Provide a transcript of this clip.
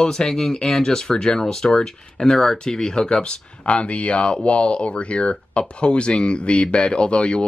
Clothes hanging and just for general storage. And there are TV hookups on the wall over here opposing the bed, although you will